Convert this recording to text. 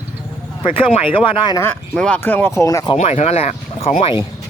เป็นเครื่องใหม่ก็ว่าได้นะฮะไม่ว่าเครื่องว่าโครงนะของใหม่ทั้งนั้นแหละของใหม่